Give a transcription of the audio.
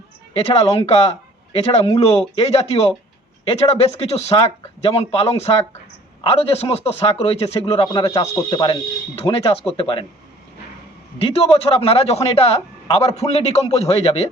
এছাড়া লঙ্কা, এছাড়া মূলো, এই জাতীয়, এছাড়া বেশ কিছু শাক যেমন পালং শাক, আরও যে সমস্ত শাক রয়েছে সেগুলোর আপনারা চাষ করতে পারেন, ধনে চাষ করতে পারেন। দ্বিতীয় বছর আপনারা যখন এটা আবার ফুললি ডিকম্পোজ হয়ে যাবে।